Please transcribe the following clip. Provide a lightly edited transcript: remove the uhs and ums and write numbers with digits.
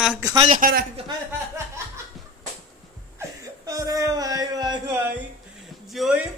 कहाँ जा रहा है, कहाँ जा रहा है? अरे भाई भाई भाई, जो ही।